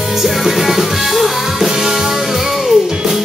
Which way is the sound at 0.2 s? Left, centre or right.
Centre.